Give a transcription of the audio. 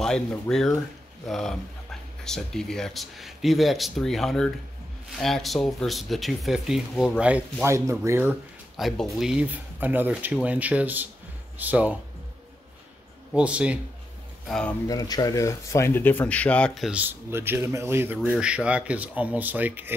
Widen the rear. I said DVX 300 axle versus the 250 will widen the rear, I believe, another 2 inches. So we'll see. I'm gonna try to find a different shock because legitimately the rear shock is almost like